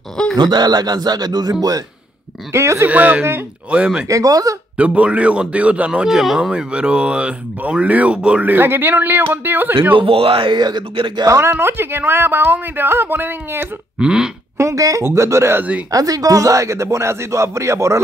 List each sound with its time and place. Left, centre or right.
0.2 s groan: centre
0.7 s speech: right
2.5 s speech: right
2.9 s a man's voice: right
4.1 s speech: right
4.7 s a man's voice: right; by 6.5 s centre
6.5 s speech: centre
8.5 s speech: right
11.2 s speech: right
11.5 s speech: right
13.9 s speech: centre
14.6 s speech: right
15.9 s speech: right